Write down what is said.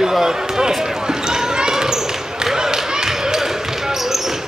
Charlestown.